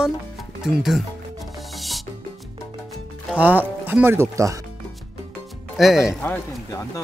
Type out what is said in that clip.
등등. 아, 한 마리도 없다. 예. 다 할 텐데 안.